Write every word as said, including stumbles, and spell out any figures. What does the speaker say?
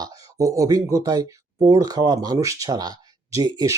ও অভিজ্ঞতায় পোড় খাওয়া মানুষ ছাড়া যে।